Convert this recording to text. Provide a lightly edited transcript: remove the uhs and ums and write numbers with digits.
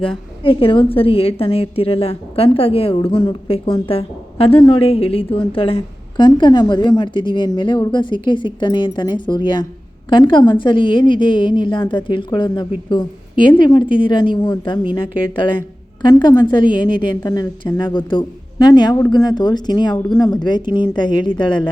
ಕೆಲವೊಂದು ಸರಿ ಹೇಳ್ತಾನೆ ಇರ್ತೀರಲ್ಲ ಕನಕಾಗೆ ಹುಡುಗನ ಹುಡುಕ್ಬೇಕು ಅಂತ, ಅದನ್ನ ನೋಡೇ ಹೇಳಿದ್ದು ಅಂತಾಳೆ. ಕನಕನ ಮದುವೆ ಮಾಡ್ತಿದ್ದೀವಿ ಅಂದಮೇಲೆ ಹುಡುಗ ಸಿಕ್ಕೇ ಸಿಗ್ತಾನೆ ಅಂತಾನೆ ಸೂರ್ಯ. ಕನಕ ಮನಸ್ಸಲ್ಲಿ ಏನಿದೆ ಏನಿಲ್ಲ ಅಂತ ತಿಳ್ಕೊಳ್ಳೋದನ್ನ ಬಿಟ್ಟು ಏನ್ರಿ ಮಾಡ್ತಿದ್ದೀರಾ ನೀವು ಅಂತ ಮೀನಾ ಕೇಳ್ತಾಳೆ. ಕನಕ ಮನಸ್ಸಲ್ಲಿ ಏನಿದೆ ಅಂತ ನನಗೆ ಚೆನ್ನಾಗಿ ಗೊತ್ತು. ನಾನು ಯಾವ ಹುಡುಗನ ತೋರಿಸ್ತೀನಿ ಆ ಹುಡುಗನ ಮದುವೆ ಆಯ್ತೀನಿ ಅಂತ ಹೇಳಿದ್ದಾಳಲ್ಲ.